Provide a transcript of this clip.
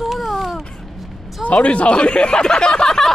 多的，超绿超绿。